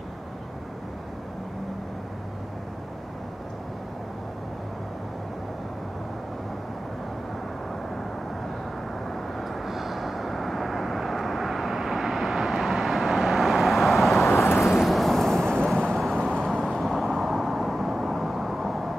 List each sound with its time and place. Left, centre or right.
9.1 s vehicle: centre
14.3 s vehicle: left
14.7 s vehicle: centre